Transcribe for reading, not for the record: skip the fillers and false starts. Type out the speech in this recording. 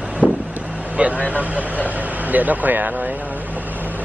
Điện 2 năm. Điện nó khỏe thôi.